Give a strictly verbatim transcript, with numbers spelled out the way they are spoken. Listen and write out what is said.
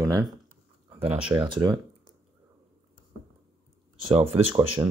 Now, and then I'll show you how to do it. So for this question,